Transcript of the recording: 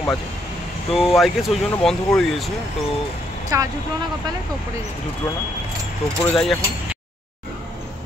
বাজে। তো I guess ওই জন্য বন্ধ করে দিয়েছে। তো চা জুটলো না কপালে, তো উপরে যাই। জুটলো না, তো উপরে যাই এখন।